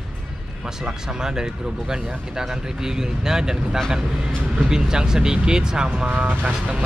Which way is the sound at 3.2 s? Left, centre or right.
Centre.